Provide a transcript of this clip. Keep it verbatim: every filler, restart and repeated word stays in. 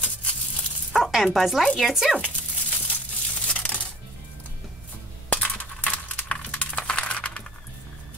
Oh, and Buzz Lightyear too.